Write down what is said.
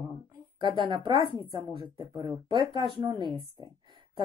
Kada na prasnica možete perel pekažno neste.